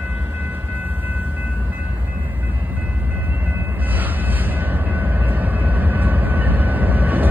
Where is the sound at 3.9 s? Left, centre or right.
Right.